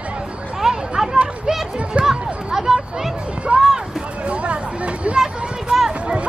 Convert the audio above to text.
Hey, I got a fancy truck. I got a fancy car. You guys only got.